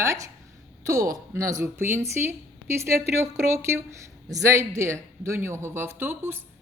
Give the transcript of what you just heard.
То на зупинці після трьох кроків зайде до нього в автобус.